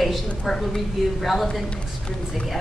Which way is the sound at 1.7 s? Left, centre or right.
Left.